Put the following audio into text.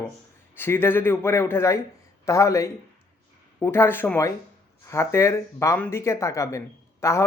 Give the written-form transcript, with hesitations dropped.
সিঁড়িতে যদি উপরে উঠে যাই তাহলেই উঠার সময় হাতের বাম দিকে তাকাবেন, তাহলে।